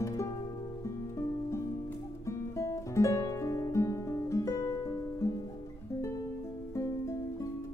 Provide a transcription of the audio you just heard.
(no speech)